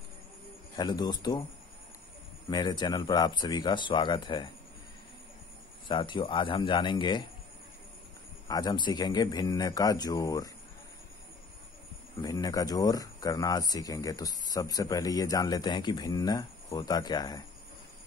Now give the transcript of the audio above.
Hello दोस्तों, मेरे channel पर आप सभी का स्वागत है। साथियों, आज हम सीखेंगे भिन्न का जोड़। भिन्न का जोड़ करना आज सीखेंगे। तो सबसे पहले ये जान लेते हैं कि भिन्न होता क्या है।